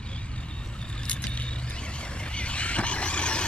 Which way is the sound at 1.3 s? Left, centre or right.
Left.